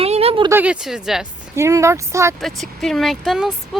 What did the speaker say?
Yine burada geçireceğiz. 24 saat açık bir McDonald's.